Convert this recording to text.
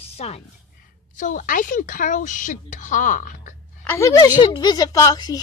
Son. So I think Carl should talk. I think we should visit Foxy.